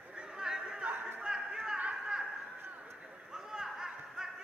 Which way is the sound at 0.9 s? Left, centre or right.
Right.